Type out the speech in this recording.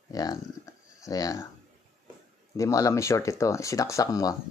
Yan. Ayan. Hindi mo alam may short ito. Sinaksak mo.